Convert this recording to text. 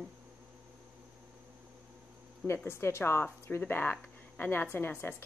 Knit the stitch off through the back, and that's an SSK.